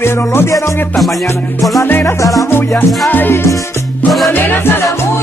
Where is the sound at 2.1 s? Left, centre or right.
Left.